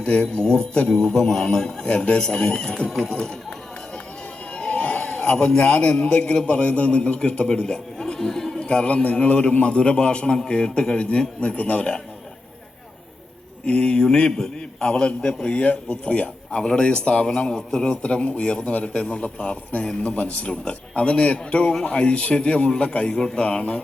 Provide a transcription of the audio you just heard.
മൂർത്ത രൂപമാണ് എന്റെ സമീപത്ത് നിൽക്കുന്നത്. അപ്പം ഞാൻ എന്തെങ്കിലും പറയുന്നത് നിങ്ങൾക്ക് ഇഷ്ടപ്പെടില്ല. കാരണം നിങ്ങളൊരു മധുര ഭാഷണം കേട്ട് കഴിഞ്ഞ് നിൽക്കുന്നവരാണ്. ഈ യുനീബ് അവളെന്റെ പ്രിയ പുത്രിയാണ്. അവളുടെ ഈ സ്ഥാപനം ഉത്തരോത്തരം ഉയർന്നു വരട്ടെ എന്നുള്ള പ്രാർത്ഥന എന്നും മനസ്സിലുണ്ട്. അതിന് ഏറ്റവും ഐശ്വര്യമുള്ള കൈകൊണ്ടാണ്.